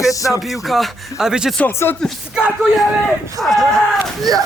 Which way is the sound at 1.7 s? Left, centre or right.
Left.